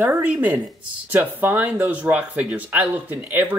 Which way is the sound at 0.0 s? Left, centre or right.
Right.